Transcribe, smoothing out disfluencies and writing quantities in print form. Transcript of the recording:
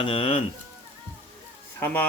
사마.